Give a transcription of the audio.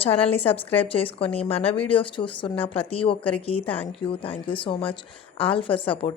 ఛానల్ని సబ్స్క్రైబ్ చేసుకొని మన వీడియోస్ చూస్తున్న ప్రతి ఒక్కరికి thank you, thank you so much all for support.